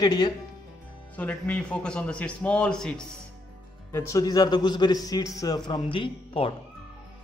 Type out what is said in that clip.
Here. So let me focus on the seeds, small seeds. So these are the gooseberry seeds from the pot.